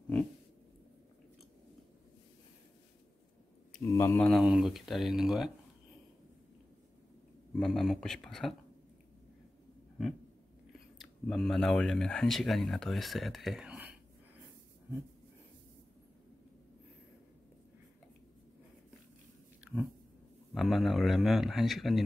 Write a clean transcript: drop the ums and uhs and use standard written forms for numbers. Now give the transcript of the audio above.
응? 맘마 나오는 거 기다리는 거야? 맘마 먹고 싶어서? 응? 맘마 나오려면 1시간이나 더 했어야 돼. 응? 응? 맘마 나오려면 1시간이나.